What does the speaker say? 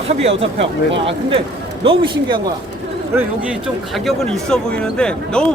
합이 6평. 와, 근데 너무 신기한 거야. 그래서 여기 좀 가격은 있어 보이는데 너무.